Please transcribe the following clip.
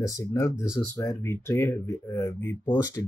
The signal, this is where we trade, we post.